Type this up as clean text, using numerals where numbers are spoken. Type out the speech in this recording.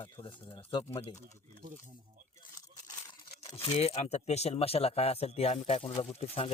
थोडंसं जरा सोपमध्ये हे आमचा स्पेशल मसाला काय असेल ते आम्ही काय कोणाला गुपित सांगत.